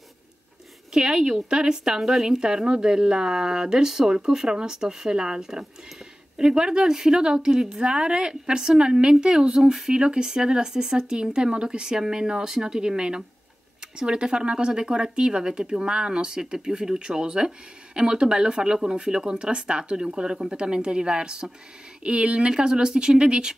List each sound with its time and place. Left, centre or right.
0.9 s speech: centre
2.4 s speech: right